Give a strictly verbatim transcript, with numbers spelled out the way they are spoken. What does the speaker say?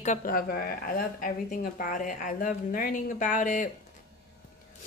Makeup lover. I love everything about it. I love learning about it.